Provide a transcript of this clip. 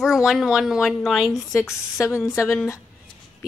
1119677.